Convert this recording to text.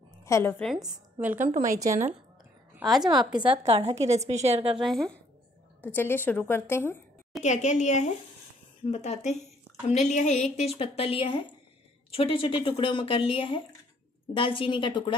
Hello friends, welcome to my channel. आज हम आपके साथ काढ़ा की रेसिपी शेयर कर रहे हैं, तो चलिए शुरू करते हैं। क्या क्या लिया है हम बताते हैं। हमने लिया है एक तेज पत्ता लिया है, छोटे छोटे टुकड़ों में कर लिया है, दालचीनी का टुकड़ा।